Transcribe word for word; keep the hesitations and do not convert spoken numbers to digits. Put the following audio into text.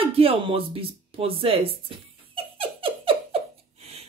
Girl must be possessed.